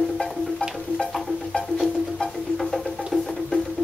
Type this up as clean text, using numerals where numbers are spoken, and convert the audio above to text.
(no speech)